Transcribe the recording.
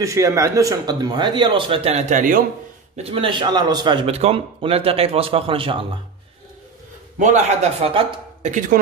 شوية معدنوس ونقدموا. هذه هي الوصفة تاعنا تاع اليوم، نتمنى ان شاء الله الوصفة عجبتكم، ونلتقي في وصفه أخرى ان شاء الله. ملاحظة فقط، كي تكونوا.